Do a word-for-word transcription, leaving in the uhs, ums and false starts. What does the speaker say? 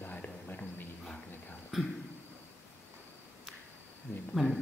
ได้โดยไม่ต้องมีมรรคนะครับ มัน